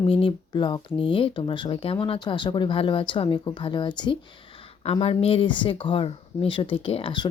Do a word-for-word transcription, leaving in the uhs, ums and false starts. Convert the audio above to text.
Mini blog নিয়ে। তোমরা সবাই কেমন আছো? আশা করি ভালো আছো। আমি খুব ভালো আছি। আমার মেয়ের এসে ঘর মিশো থেকে। আসলে।